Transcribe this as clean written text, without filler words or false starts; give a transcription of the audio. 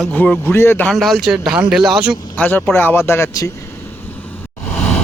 ঘুরিয়ে ধান ঢালছে, ধান ঢেলে আসুক, আসার পরে আবার দেখাচ্ছি।